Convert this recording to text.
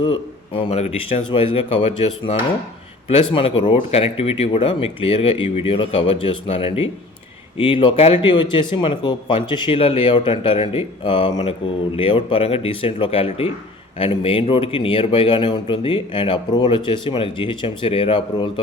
మనకు డిస్టెన్స్ వైజ్గా కవర్ చేస్తున్నాను. ప్లస్ మనకు రోడ్ కనెక్టివిటీ కూడా మీకు క్లియర్గా ఈ వీడియోలో కవర్ చేస్తున్నానండి. ఈ లొకాలిటీ వచ్చేసి మనకు పంచశీల లేఅవుట్ అంటారండి. మనకు లేఅవుట్ పరంగా decent locality and main రోడ్కి నియర్ బైగానే ఉంటుంది. అండ్ అప్రూవల్ వచ్చేసి మనకు జిహెచ్ఎంసీ రేరా అప్రూవల్తో.